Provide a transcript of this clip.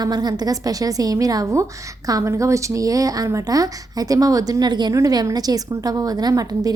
మనకు అంతగా స్పెషల్స్ ఏమీ రావు, కామన్గా వచ్చినాయే అనమాట. అయితే మా వదిన అడిగాను, నువ్వేమన్నా చేసుకుంటావా వదిన మటన్ బిర్యానీ?